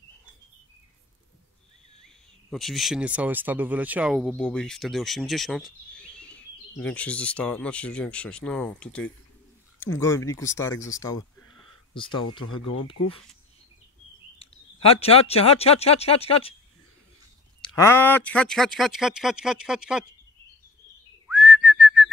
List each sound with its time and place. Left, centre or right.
2.5 s speech: centre
14.8 s speech: centre
17.6 s speech: centre
21.3 s whistling: centre